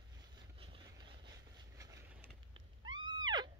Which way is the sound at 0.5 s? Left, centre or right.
Centre.